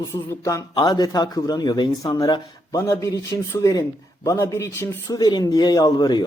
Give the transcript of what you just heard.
Susuzluktan adeta kıvranıyor ve insanlara "Bana bir içim su verin, bana bir içim su verin" diye yalvarıyor.